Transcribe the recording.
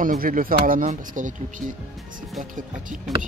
On est obligé de le faire à la main parce qu'avec le pied, c'est pas très pratique, même si